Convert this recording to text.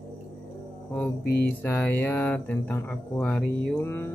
Hobi saya tentang akuarium.